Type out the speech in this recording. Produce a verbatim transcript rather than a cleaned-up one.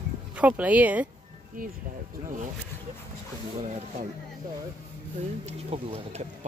Probably, yeah. Years ago. Do you know what? It's probably where they had a boat. Sorry. It's probably where they kept the boat.